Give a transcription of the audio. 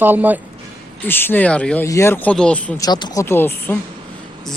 Alma işine yarıyor. Yer kodu olsun, çatı kodu olsun.